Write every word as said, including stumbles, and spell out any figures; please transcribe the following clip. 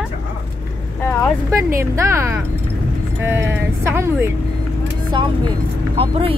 Husband name தான் Samuel. Samuel. அப்புறம்.